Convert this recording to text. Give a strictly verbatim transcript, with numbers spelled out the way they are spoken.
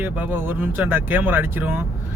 பாபா ஒரு நிமிஷம்டா, கேமரா அடிச்சிரும்.